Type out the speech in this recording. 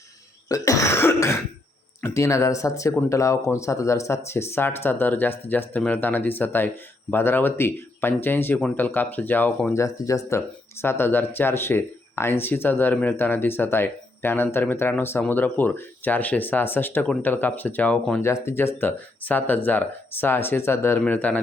3700 quintal आवक होऊन 7760चा दर जास्तीत जास्त मिळताना दिसत आहे. भद्रावती 85 क्विंटल कापसाची आवक होऊन जास्तीत जास्त 7480चा दर मिळताना दिसत आहे. त्यानंतर मित्रांनो, समुद्रपूर 466 क्विंटल कापसाची आवक होऊन जास्तीत जास्त 7600चा दर मिळताना.